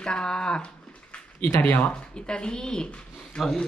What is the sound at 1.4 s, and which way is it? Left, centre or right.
Mantra, left.